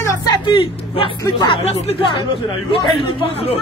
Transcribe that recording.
Yourself be. Bros, leave am, bros, leave am. Bros, leave am.